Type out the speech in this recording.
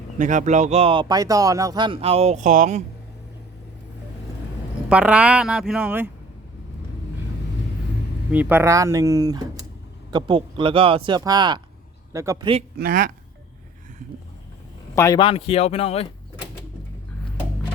นะครับ เราก็ไปต่อนะท่านเอาของ ปลาร้านะพี่น้องเอ้ย มีปลาร้าหนึ่ง กระปุกแล้วก็เสื้อผ้าแล้วก็พริกนะฮะ ไปบ้านเคียวพี่น้องเอ้ย